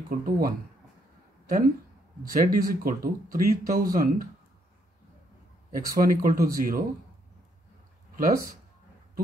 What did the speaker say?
Equal to 1. Then z is equal to 3000 x1 equal to 0 plus.